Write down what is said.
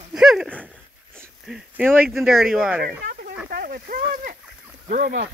You like the dirty water. Throw them out.